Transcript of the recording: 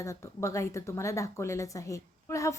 जातो. बघा, इथं तुम्हाला दाखवलेलंच आहे. हा.